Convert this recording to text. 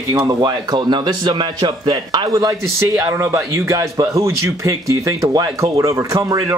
On the Wyatt Cult. Now, this is a matchup that I would like to see. I don't know about you guys, but who would you pick? Do you think the Wyatt Cult would overcome Rated